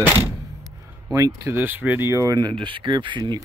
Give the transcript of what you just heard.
The link to this video in the description. You